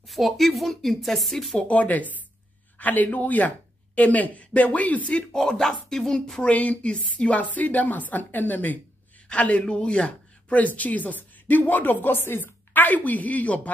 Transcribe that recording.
For even intercede for others. Hallelujah. Amen. But when you see others even praying, is you are seeing them as an enemy. Hallelujah. Praise Jesus. The word of God says, I will heal your body.